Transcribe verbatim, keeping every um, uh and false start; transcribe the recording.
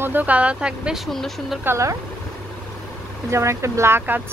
মধ্যেও কালার থাকবে, সুন্দর সুন্দর কালার, যেমন একটা ব্ল্যাক আছে।